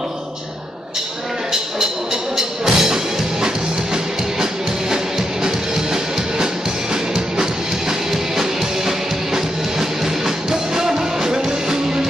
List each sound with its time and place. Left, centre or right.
2.3 s music: centre